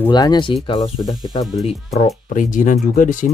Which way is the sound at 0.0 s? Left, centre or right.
Centre.